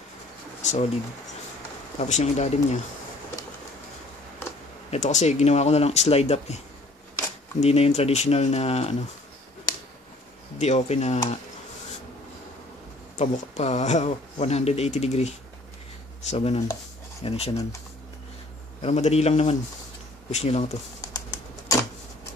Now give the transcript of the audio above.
Solid. Tapos yung ilalim niya. Ito kasi ginawa ko na lang slide up eh. Hindi na yung traditional na ano, di open na pa 180 degree. So ganun. Ganun siya nun. Pero madali lang naman. Push nyo lang to.